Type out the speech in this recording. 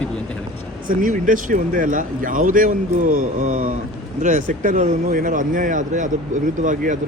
ಅಂತ ಹೇಳಕ್ಕೆ ಇಷ್ಟ. ಸರ್, ನೀವು ಇಂಡಸ್ಟ್ರಿ ಒಂದೇ ಅಲ್ಲ, ಯಾವುದೇ ಒಂದು ಅಂದರೆ ಸೆಕ್ಟರಲ್ಲೂ ಏನಾದ್ರು ಅನ್ಯಾಯ ಆದರೆ ಅದ್ರ ವಿರುದ್ಧವಾಗಿ ಅದ್ರ.